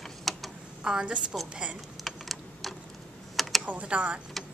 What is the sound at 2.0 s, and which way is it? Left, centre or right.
Typing, centre.